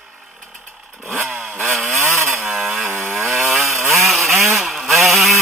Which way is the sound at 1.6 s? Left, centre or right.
Centre.